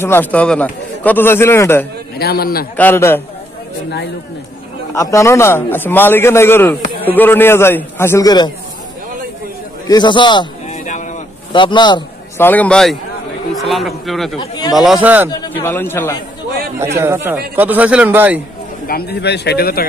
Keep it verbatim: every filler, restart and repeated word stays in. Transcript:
আসতে হবে না। কত চাইছিলেন এটা? এটা আমার না। কার এটা? নাই লোক নাই। আপনারও না? আচ্ছা, মালিকের নাই গরুর, তো গরু নিয়ে যাই হাসিল করে। কি চাচা, এটা আপনার? সালাম আলাইকুম ভাই। ওয়ালাইকুম সালাম রহমতুল্লাহ। ভালো আছেন? কি ভালো ইনশাআল্লাহ। আচ্ছা, কত চাইছিলেন ভাই? দাম দিছি ভাই ষাট হাজার টাকা।